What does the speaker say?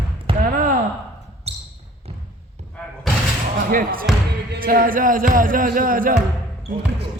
자, 하나. 오케이. 자, 자, 자, 자, 자, 자.